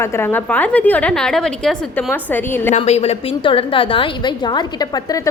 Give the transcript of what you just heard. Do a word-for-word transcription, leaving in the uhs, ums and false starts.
பாக்குறாங்க. பார்வதியோட நடவடிக்கை சுத்தமா சரியில்லை. நம்ம இவளை பின்தொடர்ந்தாதான் இவ யார்கிட்ட பத்திரத்தை